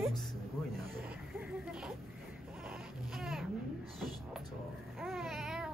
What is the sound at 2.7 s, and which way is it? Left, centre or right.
Baby cry, centre.